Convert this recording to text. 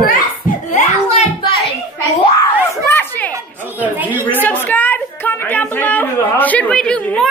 Press that like button. Smash it! Subscribe, comment down below. Should we do more?